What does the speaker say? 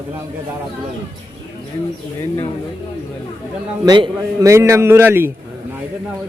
Main নাম নুর আলী।